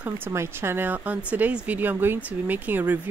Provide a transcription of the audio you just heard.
Welcome to my channel. On today's video, I'm going to be making a review.